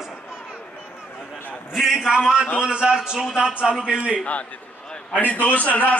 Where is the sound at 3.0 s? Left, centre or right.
Centre.